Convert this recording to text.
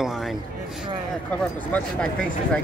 Line. That's right. I cover up as much of my face as I